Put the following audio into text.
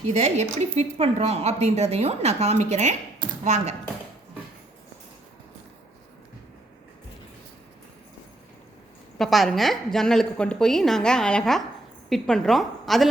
இதை எப்படி ஃபிட் பண்ணுறோம் அப்படின்றதையும் நான் காமிக்கிறேன், வாங்க. இப்போ பாருங்கள், ஜன்னலுக்கு கொண்டு போய் நாங்கள் அழகாக ஃபிட் பண்ணுறோம். அது.